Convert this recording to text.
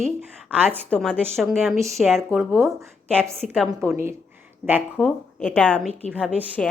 আজ তোমাদের সঙ্গে আমি শেয়ার করব ক্যাপসিকাম পনির। দেখো এটা আমি কিভাবে শেয়ার।